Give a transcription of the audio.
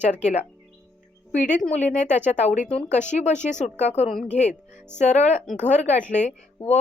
केला. पीडित मुलीने त्याच्या तावडीतून कशीबशी सुटका करून घेत सरळ घर गाठले व.